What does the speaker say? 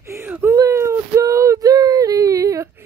Little Doe Dirty.